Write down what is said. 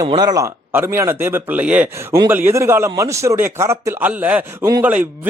உணரலாம். அருமையான தேவ பிள்ளையே, உங்கள் எதிர்காலம் மனுஷருடைய கரத்தில் அல்ல, உங்களை.